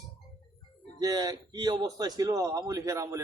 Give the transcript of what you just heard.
যে কি অবস্থায় ছিল আওয়ামী লীগের আমলে।